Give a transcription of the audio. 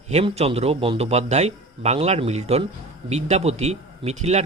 হেমচন্দ্র বন্দ্যোপাধ্যায় বাংলার মিল্টন, বিদ্যাপতি মিথিলার।